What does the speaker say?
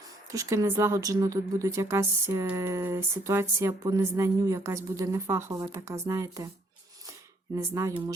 Трошки незлагоджено тут будуть якась ситуація по незнанню, якась буде нефахова така, знаєте, не знаю, може.